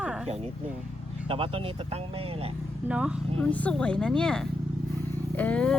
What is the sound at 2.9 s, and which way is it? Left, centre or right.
Speech, centre.